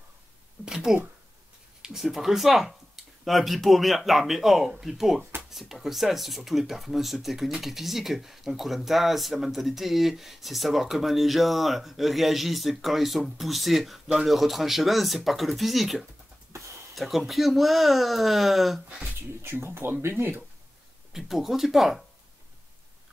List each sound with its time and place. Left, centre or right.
0.7 s a sound: centre
1.8 s speech: centre
16.5 s a sound: right
16.9 s speech: centre
19.4 s speech: right
21.1 s speech: centre